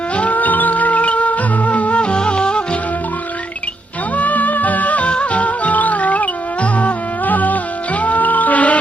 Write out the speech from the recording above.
(no speech)